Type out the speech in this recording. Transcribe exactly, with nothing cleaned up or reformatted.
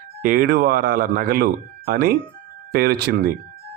ఏడు వారాల నగలు అని పేరొచ్చింది.